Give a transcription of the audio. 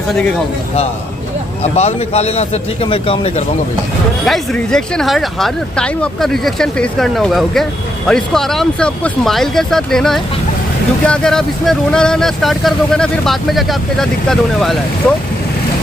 पैसा देके खाऊंगा। हाँ, अब बाद में खा लेना सर, ठीक है, मैं काम नहीं कर पाऊंगा भैया। गाइस रिजेक्शन हर टाइम आपका रिजेक्शन फेस करना होगा, ओके। और इसको आराम से आपको स्माइल के साथ लेना है, क्योंकि अगर आप इसमें रोना राना स्टार्ट कर दोगे ना, फिर बाद में जाके आपके साथ दिक्कत होने वाला है। तो।